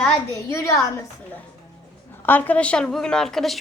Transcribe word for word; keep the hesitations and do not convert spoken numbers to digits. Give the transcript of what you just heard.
Hadi yürü anasını. Arkadaşlar, bugün arkadaş.